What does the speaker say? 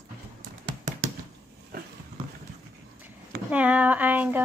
Now I'm